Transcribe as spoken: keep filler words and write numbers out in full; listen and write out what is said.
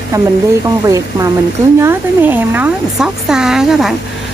Là mình đi công việc mà mình cứ nhớ tới mấy em nó, mình xót xa các bạn.